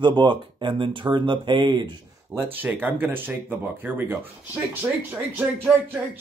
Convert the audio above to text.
The book and then turn the page. Let's shake. I'm going to shake the book. Here we go. Shake, shake, shake, shake, shake, shake.